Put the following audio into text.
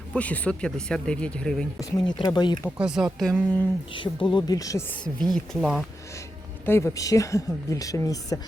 По 659 гривень. Ось мені треба її показати, щоб було більше світла. Та й взагалі більше місця.